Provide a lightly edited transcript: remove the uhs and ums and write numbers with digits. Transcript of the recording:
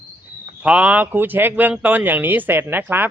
พอครูเช็คเบื้องต้นอย่างนี้เสร็จนะครับ